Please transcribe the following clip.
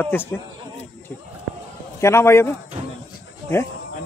36 पे। ठीक। क्या नाम भाई आपका? है?